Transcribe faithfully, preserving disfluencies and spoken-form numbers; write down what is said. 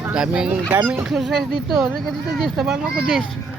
Daming, daming exercise dito. Halika dito, Jess. Samahan mo ko, Jess.